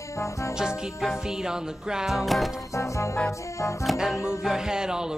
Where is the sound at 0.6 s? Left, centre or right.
Centre.